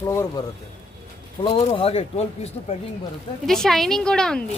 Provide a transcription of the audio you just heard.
Flower ಬರುತ್ತೆ. Flower ಹಾಗೆ 12 piece packing ಬರುತ್ತೆ. ఇది షైనింగ్ కూడా ఉంది.